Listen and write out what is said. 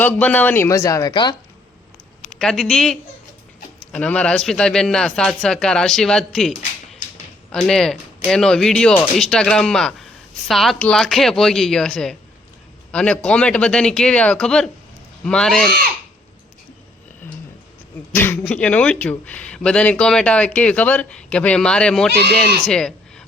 Blog બનાવવાની મજા આવે કા કા દીદી? અને અમારા અસ્મિતાબેનના સાથ સહકાર આશીર્વાદથી અને એનો વિડીયો ઇન્સ્ટાગ્રામમાં 7 લાખે પહોંચી ગયો છે. અને કોમેન્ટ બધાની કેવી આવે ખબર? મારે એને હું છું, બધાની કોમેન્ટ આવે કેવી ખબર? કે ભાઈ, મારે મોટી બેન છે.